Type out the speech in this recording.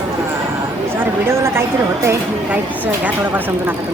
Sir, व्हिडिओला काहीतरी होतंय, काहीच घ्या थोडंफार समजून आता.